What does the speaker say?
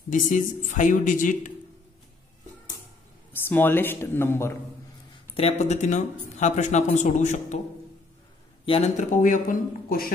This is 5 digit smallest number. तर या पद्धतीनं हा प्रश्न आपण सोडवू शकतो. यानंतर पाहूया आपण क्वेश्चन.